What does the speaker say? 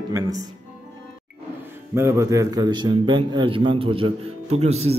Etmeniz. Merhaba değerli kardeşlerim, ben Ercüment Hoca. Bugün siz